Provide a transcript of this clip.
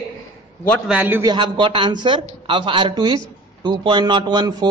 What value we have got answer of R2 is 2.014.